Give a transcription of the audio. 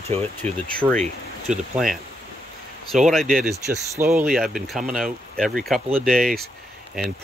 To it, to the tree, to the plant. So what I did is just slowly, I've been coming out every couple of days and